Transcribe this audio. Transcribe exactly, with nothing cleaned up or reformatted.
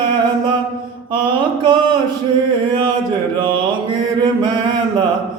মেলা, আকাশে আজ রঙের মেলা।